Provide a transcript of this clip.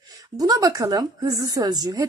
Buna bakalım. Hızlı sözcüğü.